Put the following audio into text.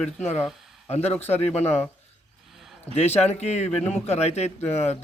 పెడుతున్నారో అందరూ ఒకసారి మన దేశానికి వెన్నుముక్క రైతే.